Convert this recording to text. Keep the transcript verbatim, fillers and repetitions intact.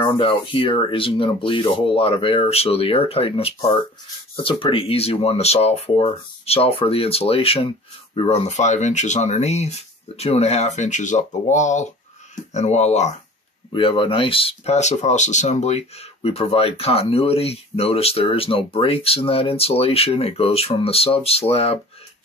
Ground out here isn't gonna bleed a whole lot of air, so the air tightness part, that's a pretty easy one to solve for. Solve for the insulation. We run the five inches underneath, the two and a half inches up the wall, and voila. We have a nice passive house assembly. We provide continuity. Notice there is no breaks in that insulation. It goes from the sub slab